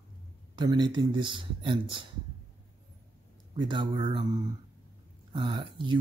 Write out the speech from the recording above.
Terminating this end with our U.